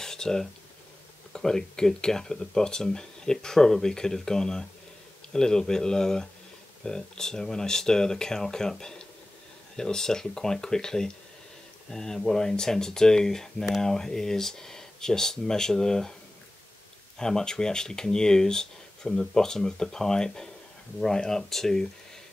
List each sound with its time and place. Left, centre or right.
0.0 s a sound: centre
1.3 s speech: centre
17.2 s speech: centre